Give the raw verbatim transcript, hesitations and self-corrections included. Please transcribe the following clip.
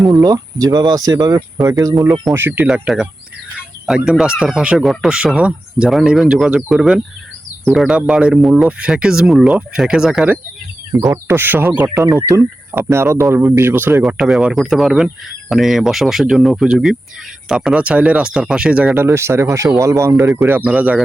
মূল্য যেভাবে আছে এভাবে প্যাকেজ মূল্য পঁয়ষট্টি লাখ টাকা। একদম রাস্তার পাশে ঘরটর সহ, যারা নেবেন যোগাযোগ করবেন। পুরাটা বাড়ির মূল্য প্যাকেজ মূল্য, প্যাকেজ আকারে ঘরটর সহ, ঘরটা নতুন, আপনি আরও দশ বিশ বছর এই ঘরটা ব্যবহার করতে পারবেন, মানে বসবাসের জন্য উপযোগী। তো আপনারা চাইলে রাস্তার পাশে এই জায়গাটা লয়ে চারিপাশে ওয়াল বাউন্ডারি করে আপনারা জায়গা।